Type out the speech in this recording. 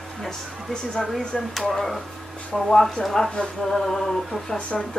Yes, this is a reason for what a lot of Professor.